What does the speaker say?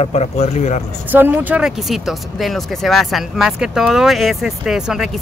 Para poder liberarlos? Son muchos requisitos de los que se basan. Más que todo son requisitos.